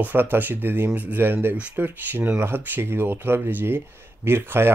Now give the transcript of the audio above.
Sofra taşı dediğimiz üzerinde 3-4 kişinin rahat bir şekilde oturabileceği bir kaya.